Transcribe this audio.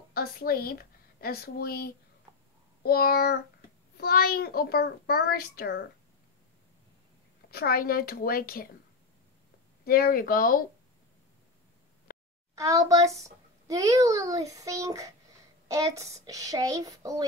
Asleep as we were flying over Barrister. Try not to wake him. There you go. Albus, do you really think it's safe?